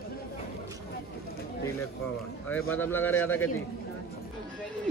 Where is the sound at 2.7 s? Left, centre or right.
Centre.